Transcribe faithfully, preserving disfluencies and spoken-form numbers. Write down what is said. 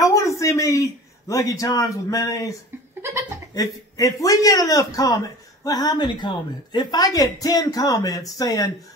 I want to see me eat Lucky Charms with mayonnaise. If if we get enough comment, well, how many comments? If I get ten comments saying